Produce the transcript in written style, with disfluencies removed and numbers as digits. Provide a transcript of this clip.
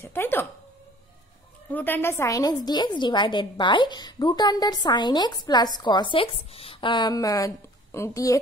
তাই তো? Root under sine x dx divided by root under sine x plus cos x dx.